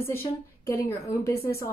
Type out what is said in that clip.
Position, getting your own business off.